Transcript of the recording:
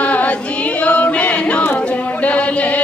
जियो मैनो चुंडले।